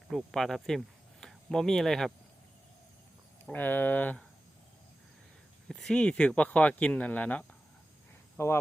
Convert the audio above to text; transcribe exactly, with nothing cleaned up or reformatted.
ลูกปลาทับทิม บ่มีเลยครับ เอ่อ ซี่ถือปลาคอกินนั่นแหละเนาะ เพราะว่า